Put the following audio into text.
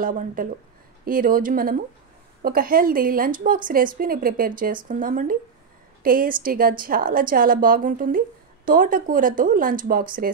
వంటలు. ఈరోజు మనము ఒక healthy lunch box రెసిపీని ప్రిపేర్ చేసుకుందామండి. టేస్టీగా చాలా చాలా బాగుంటుంది. తోటకూరతో లంచ్ బాక్స్.